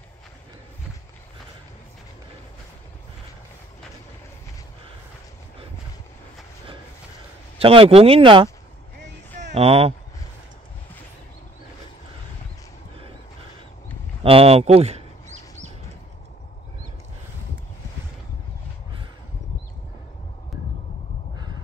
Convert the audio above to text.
창아이 공 있나? 네, 있어요. 어, 거기.